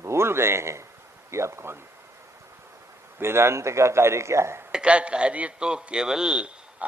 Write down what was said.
भूल गए हैं कि आप कौन हैं। वेदांत का कार्य क्या है? का कार्य तो केवल।